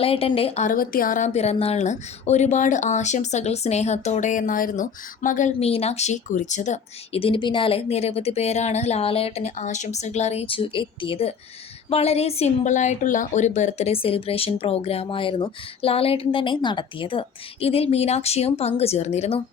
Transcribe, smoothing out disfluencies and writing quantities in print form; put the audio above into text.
ലാലേട്ടന്റെ 66-ാം പിറന്നാളിന് ഒരുപാട് ആശംസകൾ സ്നേഹത്തോടെ എന്നായിരുന്നു മകൾ മീനാക്ഷി കുറിച്ചത്. ഇതിന് പിന്നാലെ നിരവധി പേരാണ് ലാലേട്ടന് ആശംസകൾ അറിയിച്ചു എത്തിയത്. വളരെ സിമ്പിളായിട്ടുള്ള ഒരു ബർത്ത്ഡേ സെലിബ്രേഷൻ പ്രോഗ്രാമായിരുന്നു ലാലേട്ടൻ തന്നെ നടത്തിയത്. ഇതിൽ മീനാക്ഷിയും പങ്കുചേർന്നിരുന്നു.